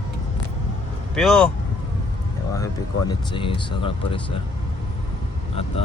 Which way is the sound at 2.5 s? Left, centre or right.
Centre.